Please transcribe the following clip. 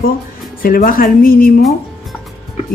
Se le baja al mínimo.